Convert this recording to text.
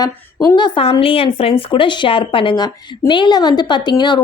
உங்கள் family and friends கூட share பண்ணுங்கள். மேலே வந்து பார்த்தீங்கன்னா.